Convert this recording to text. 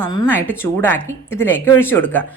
നന്നായിട്ട് ചൂടാക്കി ഇതിലേക്ക് ഒഴിച്ചു കൊടുക്കുക.